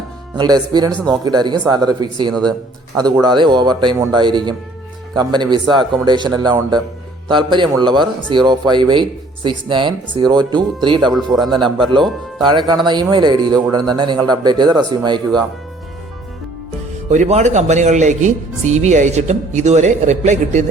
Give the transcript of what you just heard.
നിങ്ങളുടെ experience നോക്കിയിട്ടായിരിക്കും salary fix ചെയ്യുന്നത്. അതുകൂടാതെ ഓവർ ടൈം ഉണ്ടായിരിക്കും. Company visa, accommodation എല്ലാം ഉണ്ട്. താല്പര്യമുള്ളവർ 0586902344 എന്ന നമ്പറിലോ താഴെ കാണുന്ന ഇമെയിൽ ഐഡിയിലോ ഉടൻ തന്നെ നിങ്ങളുടെ അപ്ഡേറ്റ് ചെയ്ത റെസ്യൂം അയക്കുക. ഒരുപാട് കമ്പനികളിലേക്ക് സിവി അയച്ചിട്ടും ഇതുവരെ റിപ്ലൈ കിട്ടി.